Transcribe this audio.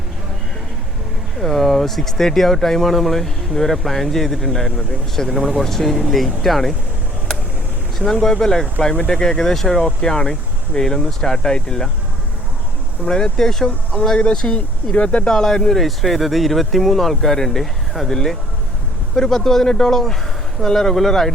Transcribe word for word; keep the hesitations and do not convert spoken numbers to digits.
Six thirty ആ ഒരു ടൈമാണ് നമ്മൾ ഇതുവരെ പ്ലാൻ ചെയ്തിട്ടുണ്ടായിരുന്നത്. പക്ഷേ അതിൽ നമ്മൾ കുറച്ച് ലേറ്റാണ്. പക്ഷെ എന്നാലും കുഴപ്പമില്ല, ക്ലൈമറ്റൊക്കെ ഏകദേശം ഓക്കെ ആണ്. വെയിലൊന്നും സ്റ്റാർട്ടായിട്ടില്ല. നമ്മളതിൽ അത്യാവശ്യം നമ്മൾ ഏകദേശം ഈ ഇരുപത്തെട്ട് ആളായിരുന്നു രജിസ്റ്റർ ചെയ്തത്. ഇരുപത്തിമൂന്ന് ആൾക്കാരുണ്ട്. അതിൽ ഒരു പത്ത് പതിനെട്ടോളം നല്ല റെഗുലർ.